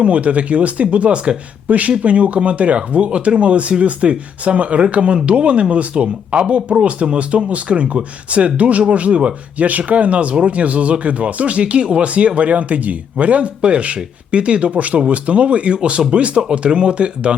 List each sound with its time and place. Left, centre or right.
0.0 s speech: right
1.6 s speech: right